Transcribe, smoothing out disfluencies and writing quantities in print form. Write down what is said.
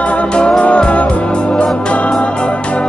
Samoa ua.